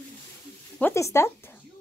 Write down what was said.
What is that?